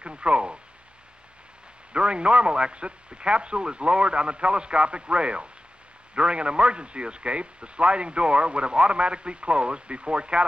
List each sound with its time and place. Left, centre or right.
0.0 s speech: right
1.9 s a man's voice: right